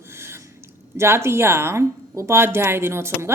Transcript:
జాతీయ ఉపాధ్యాయ దినోత్సవంగా.